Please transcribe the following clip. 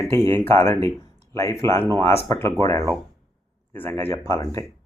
అంటే ఏం కాదండి, లైఫ్ లాంగ్ నువ్వు హాస్పిటల్కి కూడా వెళ్ళవు నిజంగా చెప్పాలంటే.